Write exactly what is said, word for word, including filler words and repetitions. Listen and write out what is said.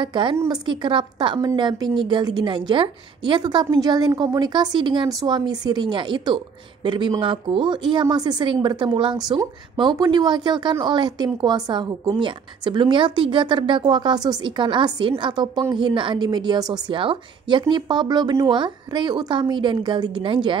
Kan meski kerap tak mendampingi Galih Ginanjar, ia tetap menjalin komunikasi dengan suami sirinya itu. Barbie mengaku ia masih sering bertemu langsung maupun diwakilkan oleh tim kuasa hukumnya. Sebelumnya, tiga terdakwa kasus ikan asin atau penghinaan di media sosial, yakni Pablo Benua, Rey Utami, dan Galih Ginanjar,